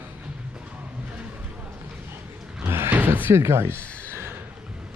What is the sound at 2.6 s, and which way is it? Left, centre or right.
Music, right.